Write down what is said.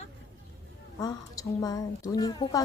아, 정말 눈이 호강.